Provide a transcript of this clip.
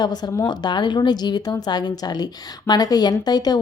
అవసరమో దానిలోనే జీవితం సాగించాలి. మనకు ఎంతైతే.